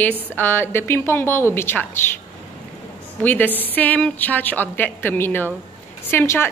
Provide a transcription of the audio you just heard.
Is the ping pong ball will be charged with the same charge of that terminal. Same charge.